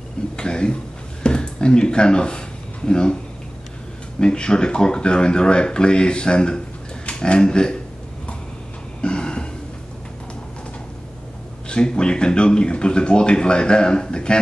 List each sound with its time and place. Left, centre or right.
0.4 s speech: left
4.2 s speech: left
9.0 s a sound: left
11.7 s speech: left